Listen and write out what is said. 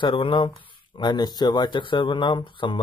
सर्वनाम, अनिश्चयवाचक सर्वनाम, संबंध।